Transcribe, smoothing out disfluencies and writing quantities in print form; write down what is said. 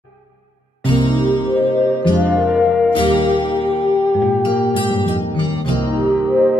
(no speech)